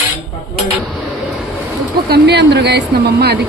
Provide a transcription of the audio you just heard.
ಉಪ್ಪು ಕಮ್ಮಿ ಅಂದ್ರು ಗೈಸ್ ನಮ್ಮಮ್ಮ, ಅದಕ್ಕೆ.